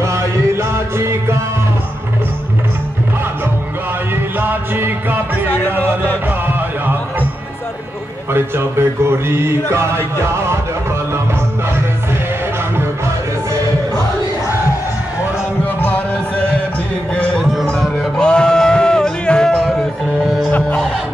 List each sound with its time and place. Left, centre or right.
0.0 s music: right
4.4 s music: right
5.5 s music: left
6.4 s music: right
8.3 s speech: right
17.1 s a sound: centre
17.9 s music: centre
19.6 s music: centre